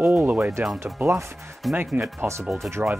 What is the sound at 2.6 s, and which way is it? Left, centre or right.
Speech, right.